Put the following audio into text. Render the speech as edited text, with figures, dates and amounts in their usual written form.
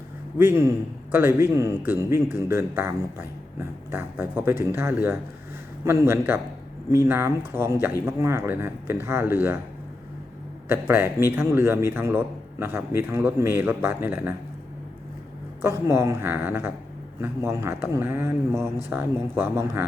วิ่งก็เลยวิ่งกึ่งวิ่งกึ่งเดินตามลงไปนะตามไปพอไปถึงท่าเรือ มันเหมือนกับมีน้ำคลองใหญ่มากๆเลยนะเป็นท่าเรือ แต่แปลกมีทั้งเรือมีทั้งรถนะครับ มีทั้งรถเมล์รถบัสนี่แหละนะ ก็มองหานะครับนะมองหาตั้งนานมองซ้ายมองขวามองหา